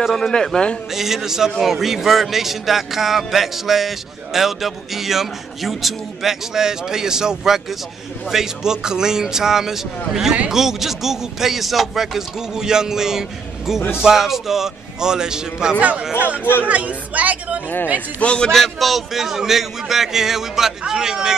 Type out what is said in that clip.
On the net, man? They hit us up on reverbnation.com /LEEM, YouTube / Pay Yourself Records, Facebook Kaleem Thomas. I mean, you can Google, just Google Pay Yourself Records, Google Young Leem, Google 5 Star, all that shit pop up, man. Tell them how you swagging on these bitches. Fuck with that 4 vision, nigga. We back in here, we about to drink, nigga.